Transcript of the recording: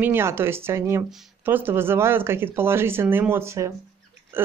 Меня, то есть они просто вызывают какие-то положительные эмоции.